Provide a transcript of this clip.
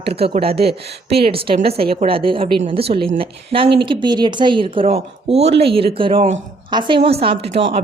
சாப்பிட்ருக்கக்கூடாது, periods டைமில் செய்யக்கூடாது அப்படின்னு வந்து சொல்லியிருந்தேன். நாங்கள் இன்றைக்கி பீரியட்ஸாக இருக்கிறோம், ஊரில் இருக்கிறோம், அசைவம் சாப்பிட்டுட்டோம்.